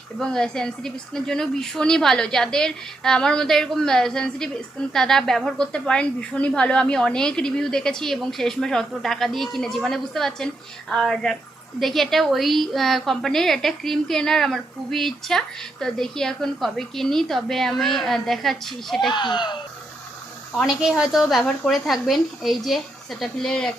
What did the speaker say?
এবং সেন্সিটিভ স্কিনের জন্য ভীষণই ভালো। যাদের আমার মতো এরকম সেন্সিটিভ স্কিন তারা ব্যবহার করতে পারেন, ভীষণই ভালো। আমি অনেক রিভিউ দেখেছি এবং শেষমেশ অত টাকা দিয়ে কিনেছি, মানে বুঝতে পারছেন। আর দেখি একটা ওই কোম্পানির একটা ক্রিম কেনার আমার খুবই ইচ্ছা, তো দেখি এখন কবে কিনি, তবে আমি দেখাচ্ছি সেটা কি। অনেকেই হয়তো ব্যবহার করে থাকবেন এই যে সেটাফিলের।